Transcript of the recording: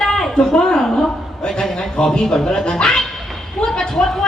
ได้ จะบ้าเหรอ เฮ้ยถ้าอย่างนั้นขอพี่ก่อนก็แล้วกัน พูดประชด